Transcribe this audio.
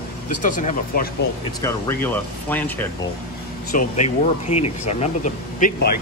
This doesn't have a flush bolt. It's got a regular flange head bolt. So they were painted, because I remember the big bike.